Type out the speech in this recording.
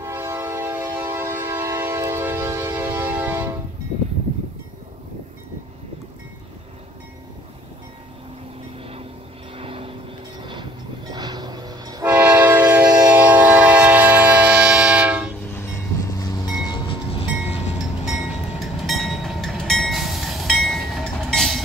(no speech)